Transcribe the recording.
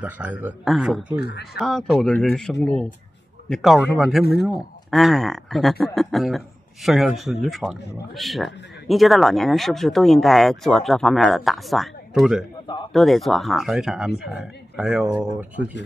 的孩子受罪，他走的人生路，你告诉他半天没用。哎，剩下的自己闯去吧。是，您觉得老年人是不是都应该做这方面的打算？都得，都得做哈。财产安排，还有自己。